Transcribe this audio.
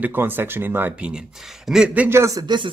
The con section, in my opinion. And then just this is